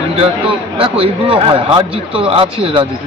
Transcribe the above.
Leader. তো দেখো, এগুলো হয়, হার জিত তো আছে রাজনীতি।